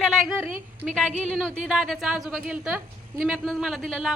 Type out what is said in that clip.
आहे घरी. मी काय गेली नव्हती, दाद्याचा आजोबा गेलं तर निम्यातनंच मला दिलं.